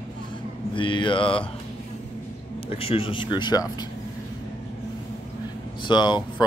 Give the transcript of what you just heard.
The extrusion screw shaft. So from